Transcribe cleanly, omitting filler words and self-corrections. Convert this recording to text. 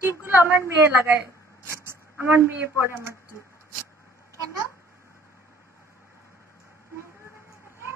টিপগুলো আমার মেয়ে লাগায়, আমার মেয়ে পরে আমার টিপ। কেন?